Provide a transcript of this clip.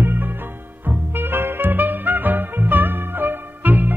(no speech)